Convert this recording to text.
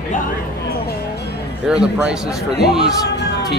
Here are the prices for these.